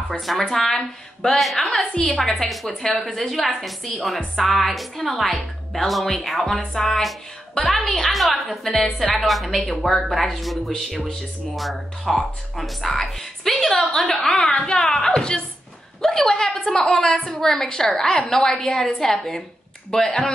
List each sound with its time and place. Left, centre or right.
0.2 s a woman's voice: centre